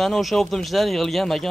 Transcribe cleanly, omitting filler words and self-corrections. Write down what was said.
Mana o'sha оптом chilar yig'ilgan makon.